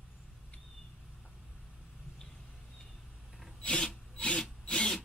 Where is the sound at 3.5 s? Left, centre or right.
Left.